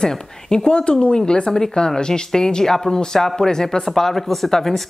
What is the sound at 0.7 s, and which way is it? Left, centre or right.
Speech, left.